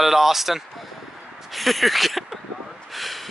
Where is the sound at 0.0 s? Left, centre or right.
Centre.